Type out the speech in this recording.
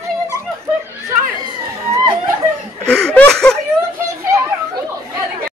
Are you okay?